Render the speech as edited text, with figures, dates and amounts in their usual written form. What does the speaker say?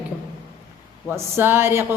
വസ്സാരിഖു.